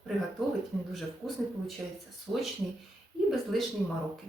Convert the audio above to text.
Приготовить, він дуже вкусний виходить, сочний і без лишньої мороки.